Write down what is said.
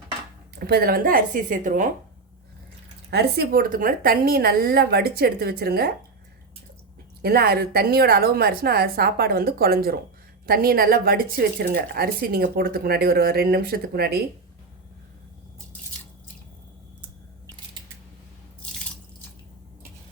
இப்போ இதில் வந்து அரிசி சேர்த்துருவோம். அரிசி போடுறதுக்கு முன்னாடி தண்ணியை நல்லா வடித்து எடுத்து வச்சுருங்க. இல்லை தண்ணியோட அளவு மாறிச்சுன்னா சாப்பாடு வந்து குழஞ்சிரும். தண்ணியை நல்லா வடித்து வச்சுருங்க. அரிசி நீங்கள் போடுறதுக்கு முன்னாடி ஒரு 2 நிமிஷத்துக்கு முன்னாடி.